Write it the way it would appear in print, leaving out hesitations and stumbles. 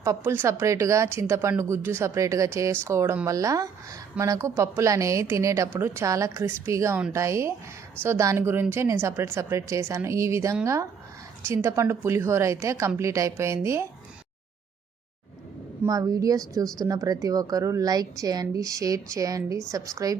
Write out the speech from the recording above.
పప్పులు సపరేట్గా, చింతపండు గుజ్జు సపరేట్గా చేసుకోవడం వల్ల మనకు పప్పులు అనేవి తినేటప్పుడు చాలా క్రిస్పీగా ఉంటాయి. సో దాని గురించే నేను సపరేట్ సపరేట్ చేశాను. ఈ విధంగా చింతపండు పులిహోర అయితే కంప్లీట్ అయిపోయింది. మా వీడియోస్ చూస్తున్న ప్రతి ఒక్కరూ లైక్ చేయండి, షేర్ చేయండి, సబ్స్క్రైబ్.